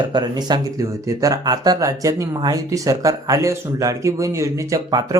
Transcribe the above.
सरकारने सांगितले होते. तर आता राज्यात महायुती सरकार आले असून लाडकी बहीण योजनेच्या पात्र